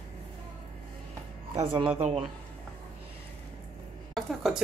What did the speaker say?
That's another one. After cutting